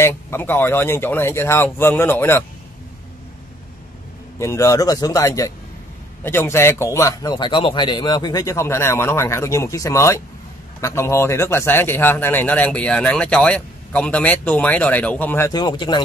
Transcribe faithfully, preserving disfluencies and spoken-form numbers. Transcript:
Bấm còi thôi, nhưng chỗ này anh chị thấy không, vân nó nổi nè, nhìn rờ rất là sướng tay anh chị. Nói chung xe cũ mà nó còn phải có một hai điểm khuyến khích chứ không thể nào mà nó hoàn hảo được như một chiếc xe mới. Mặt đồng hồ thì rất là sáng anh chị ha, đang này nó đang bị nắng nó chói, công tơ mét, tua máy đồ đầy đủ, không hề thiếu một chức năng.